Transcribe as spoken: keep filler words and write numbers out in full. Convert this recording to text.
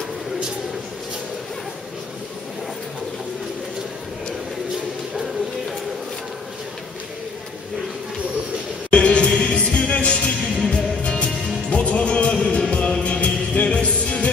Güneşli günler, motorları maviliklere sürer.